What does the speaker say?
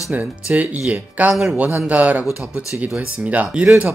씨는 제2의 깡을 원한다라고 덧붙이기도 했습니다. 이를